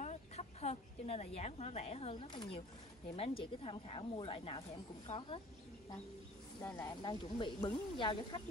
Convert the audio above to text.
Thấp hơn cho nên là giá của nó rẻ hơn rất là nhiều. Thì mấy anh chị cứ tham khảo mua loại nào thì em cũng có hết. Đây là em đang chuẩn bị bứng giao cho khách.